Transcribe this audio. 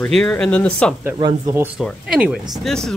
Here, and then the sump that runs the whole store. Anyways, this is